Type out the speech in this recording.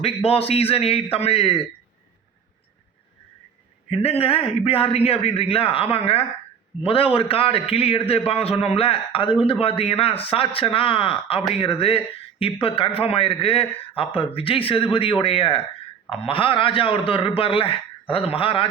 Bigg Boss season 8 Tamil. என்னங்க இப்படி ஆடுறீங்க அப்படின்றீங்களா? ஆமாங்க, ஒரு கார்டு கிளி எடுத்து வைப்பாங்கன்னு சொன்னோம்ல, அது வந்து பார்த்தீங்கன்னா சாச்சனா அப்படிங்கிறது இப்போ கன்ஃபார்ம் ஆயிருக்கு. அப்போ விஜய் சேதுபதியோடைய மகாராஜா ஒருத்தர் இருப்பார்ல, அதாவது மகாராஜா.